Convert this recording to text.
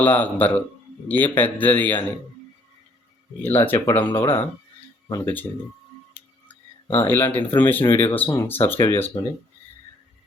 అక్బర్ ఏ పెద్దది కానీ ఇలా చెప్పడంలో కూడా మనకు వచ్చింది. ఇలాంటి ఇన్ఫర్మేషన్ వీడియో కోసం సబ్స్క్రైబ్ చేసుకోండి.